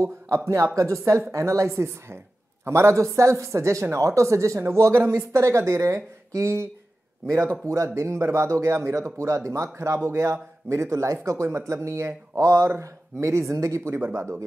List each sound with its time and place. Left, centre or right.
1.0 s speech: right
14.0 s speech: right